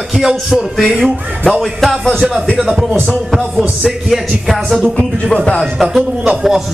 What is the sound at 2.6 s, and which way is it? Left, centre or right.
A man's voice, centre.